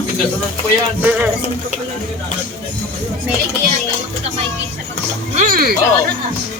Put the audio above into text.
Kasunod po yan. Oo.